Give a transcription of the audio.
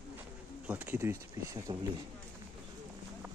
Платки 250 рублей.